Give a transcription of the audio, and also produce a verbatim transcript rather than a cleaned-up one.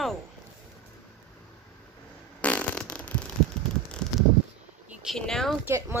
You can now get money.